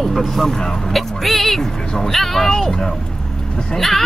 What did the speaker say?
But somehow the one It's beef! wearing the suit is always the last to know. The same No!